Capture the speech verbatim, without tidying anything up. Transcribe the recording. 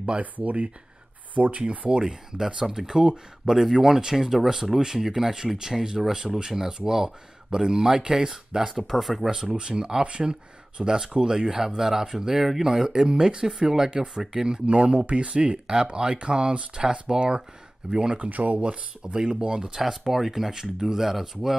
by forty, fourteen forty. That's something cool. But if you want to change the resolution, you can actually change the resolution as well. But in my case, that's the perfect resolution option. So that's cool that you have that option there. You know, it, it makes it feel like a freaking normal P C. App icons, taskbar. If you want to control what's available on the taskbar, you can actually do that as well.